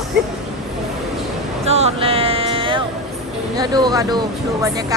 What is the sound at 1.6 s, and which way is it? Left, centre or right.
Speech, centre.